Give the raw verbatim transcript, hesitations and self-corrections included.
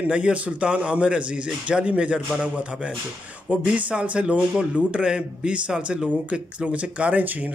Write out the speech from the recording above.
नैयर सुल्तान आमिर अजीज़ एक जाली मेजर बना हुआ था बहन जो वो बीस साल से लोगों को लूट रहे हैं, बीस साल से लोगों के लोगों से कारें छीन।